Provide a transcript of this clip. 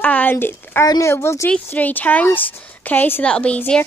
And, or no, we'll do 3 times. Okay, so that'll be easier.